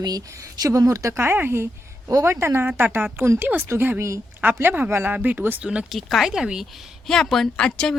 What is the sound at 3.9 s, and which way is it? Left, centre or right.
Speech, right.